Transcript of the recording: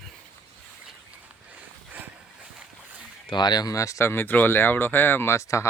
તો આરે મસ્ત મિત્રો લેવડો હે મસ્ત.